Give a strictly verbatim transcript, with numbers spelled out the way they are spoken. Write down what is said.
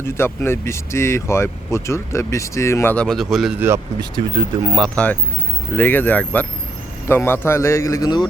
যদি আপনি বৃষ্টি হয় প্রচুর, তো বৃষ্টি মাঝামাঝি হলে যদি আপনি বৃষ্টি যদি মাথায় লেগে যায় একবার, তো মাথায় লেগে গেলে কিন্তু।